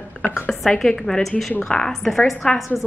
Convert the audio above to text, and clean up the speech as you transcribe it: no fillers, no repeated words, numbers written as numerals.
A psychic meditation class. The first class was a